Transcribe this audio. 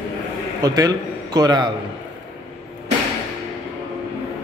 Hotel Coral.